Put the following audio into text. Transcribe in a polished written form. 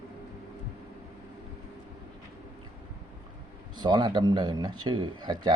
สราดำเนินนะชื่ออาจารย์